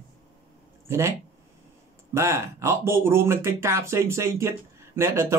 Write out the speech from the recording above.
ឃើញទេ? បាទ អបូករួមនឹងកិច្ចការផ្សេងផ្សេងទៀតអ្នកដែល